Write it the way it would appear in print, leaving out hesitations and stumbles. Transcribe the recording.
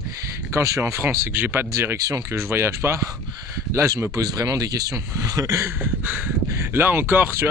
Quand je suis en France et que j'ai pas de direction, que je voyage pas, là je me pose vraiment des questions. Là encore, tu vois.